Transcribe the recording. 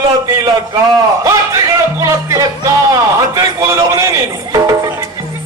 ತಿಲಕ. ಪಾತ್ರಿಗಳ ಕುಲ ತಿಲಕ. ಅದೇ ಕುಲದವನೇ ನೀನು.